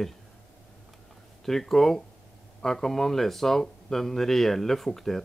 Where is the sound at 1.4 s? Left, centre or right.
Centre.